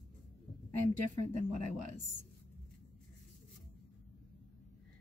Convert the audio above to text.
I am different than what I was.